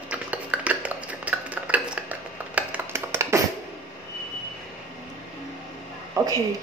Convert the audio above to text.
Okay.